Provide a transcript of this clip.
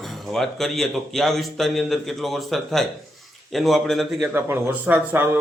વાત કરીએ તો કયા વિસ્તારની અંદર કેટલો વરસાદ થાય એનું આપણે નથી કહેતા, પણ વરસાદ સારો.